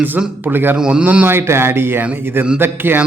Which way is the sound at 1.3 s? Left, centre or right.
Right.